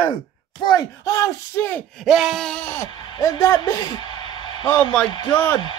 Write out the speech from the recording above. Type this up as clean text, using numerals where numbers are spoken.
2, 3. Oh shit! Yeah! And that me! Oh my god!